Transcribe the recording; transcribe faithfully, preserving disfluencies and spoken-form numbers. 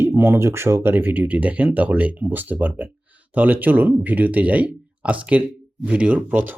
মনোযোগ সহকারে ভিডিওটি দেখেন তাহলে বুঝতে পারবেন। তাহলে চলুন ভিডিওতে যাই। আজকের ভিডিওর প্রথম।